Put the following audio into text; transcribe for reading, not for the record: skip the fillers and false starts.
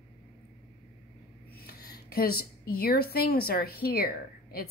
Because your things are here.